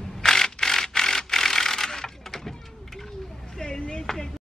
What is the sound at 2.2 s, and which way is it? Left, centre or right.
Vehicle, centre.